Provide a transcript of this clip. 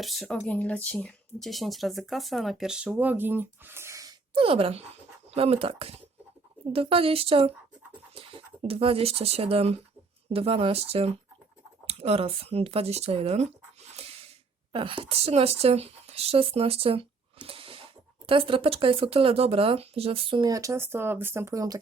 Pierwszy ogień leci 10 razy kasa na pierwszy łogiń. No dobra, mamy tak. 20, 27, 12 oraz 21. Ach, 13, 16. Ta strapeczka jest o tyle dobra, że w sumie często występują takie